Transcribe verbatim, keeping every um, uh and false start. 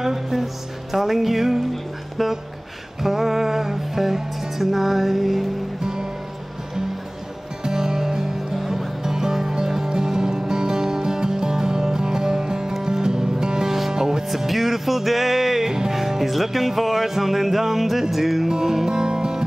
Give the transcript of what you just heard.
Purpose, darling, you look perfect tonight. Oh, it's a beautiful day. He's looking for something dumb to do.